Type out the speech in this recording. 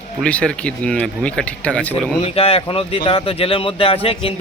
পুলিশের কি ভূমিকা ঠিকঠাক আছে বলে মনে হয়? ভূমিকা এখন অবধি তারা তো জেলের মধ্যে আছে, কিন্তু।